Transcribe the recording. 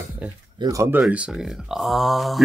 이거 건달의 일상이에요. 아.